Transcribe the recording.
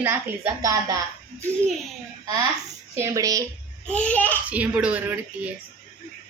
नाकलीचा कांदा. हा शेंबडे, शेंबड ओरडतीये.